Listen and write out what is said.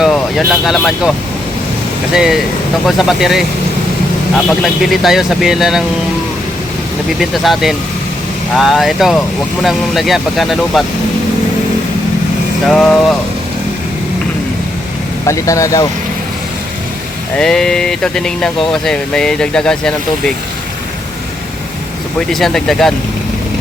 So, yun lang kalaman ko. Kasi tungkol sa battery, pag nagbili tayo, sabihin na ng nabibenta sa atin, ito, wag mo nang lagyan pagka nalubat. So, palitan na daw. Eh, ito tiningnan ko kasi may dagdagan siya ng tubig. So, pwede siyang dagdagan.